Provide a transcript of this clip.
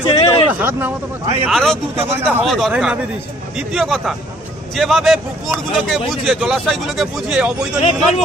আরো দ্রুত গতিতে হওয়া দরকার। দ্বিতীয় কথা, যেভাবে পুকুরগুলোকে বুঝিয়ে, জলাশয়গুলোকে বুঝিয়ে অবৈধ নির্মাণ।